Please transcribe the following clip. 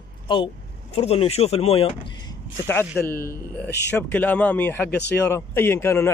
أو فرض انه يشوف المويه تتعدى الشبك الامامي حق السيارة ايا كان نوع.